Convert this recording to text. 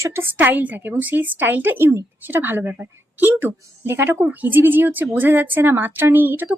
একটা স্টাইল থাকে এবং সেই স্টাইলটা ইউনিক, সেটা ভালো ব্যাপার। কিন্তু লেখাটা খুব হিজিবিজি হচ্ছে, বোঝা যাচ্ছে না, মাত্রা নেই, এটা তো।